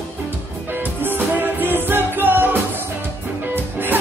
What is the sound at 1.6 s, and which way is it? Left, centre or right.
Music, right.